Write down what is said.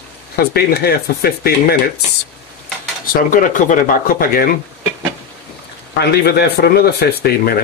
Has been here for 15 minutes, so I'm going to cover it back up again and leave it there for another 15 minutes.